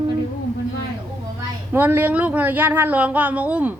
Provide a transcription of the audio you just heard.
ก็ได้อุ้มเพิ่นไว้ อุ้มเอาไว้ มวนเลี้ยงลูกนะญาติท่านรองก็เอามาอุ้ม